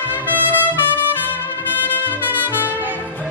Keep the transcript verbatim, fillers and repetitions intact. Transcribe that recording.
(no speech)